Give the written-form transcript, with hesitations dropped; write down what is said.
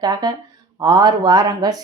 6 வாரங்கள்.